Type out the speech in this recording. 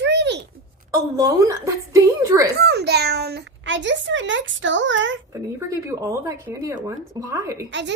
Alone? That's dangerous. Calm down. I just went next door. The neighbor gave you all of that candy at once? Why? I just